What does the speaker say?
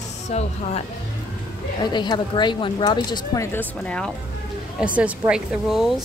So hot. They have a gray one. Robbie just pointed this one out. It says break the rules.